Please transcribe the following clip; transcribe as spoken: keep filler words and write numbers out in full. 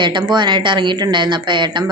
ഏട്ടൻ പോകാനായിട്ട് ഇറങ്ങിയിട്ടുണ്ടായിരുന്നു. അപ്പോൾ ഏട്ടൻ.